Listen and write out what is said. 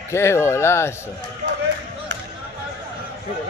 ¡Qué golazo!